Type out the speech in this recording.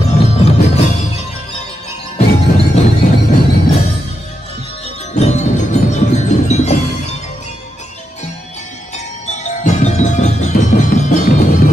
(no speech)